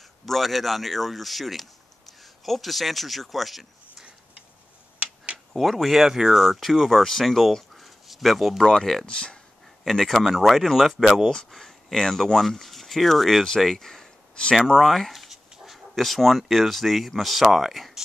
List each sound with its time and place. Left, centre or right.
0.2 s speech: centre
4.9 s a sound: right
5.5 s speech: centre
9.8 s speech: centre